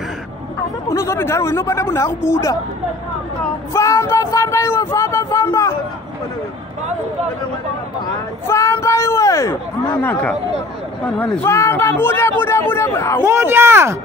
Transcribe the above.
Unozoti garwe inobata munhu akubuda. Famba, famba iwe, famba, famba. Famba iwe. Manaka. Vanhu vane Famba, buda, buda, buda. Buda.